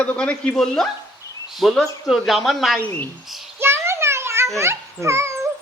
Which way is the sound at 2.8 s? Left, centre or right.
Left.